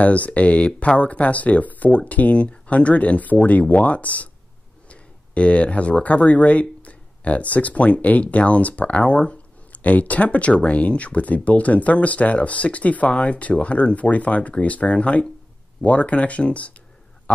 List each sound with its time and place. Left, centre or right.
0.0 s speech: left